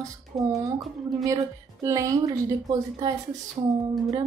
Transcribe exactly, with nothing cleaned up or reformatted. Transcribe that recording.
Nosso côncavo. Primeiro, lembra de depositar essa sombra.